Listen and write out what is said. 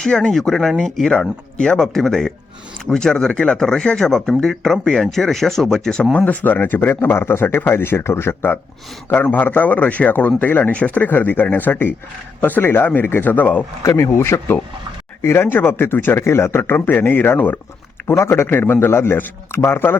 Russia आणि Ukraine आणि Iran या बाबतीमध्ये विचार जर केला तर रशियाच्या बाबतीमध्ये ट्रम्प यांचे रशियासोबतचे संबंध सुधारण्याचे प्रयत्न भारतासाठी फायदेशीर ठरू शकतात, कारण भारतावर रशियाकडून तेल आणि शस्त्रे खरेदी करण्यासाठी असलेला अमेरिकेचा दबाव कमी होऊ शकतो. इराणच्या बाबतीत विचार केला तर ट्रम्प यांनी इराणवर पुन्हा कडक निर्बंध लादल्यास भारताला